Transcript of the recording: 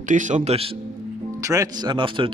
This on the threads, and after